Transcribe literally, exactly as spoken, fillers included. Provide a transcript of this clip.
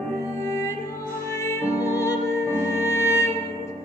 When I am laid.